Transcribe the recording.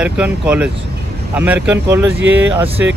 American college ये आज से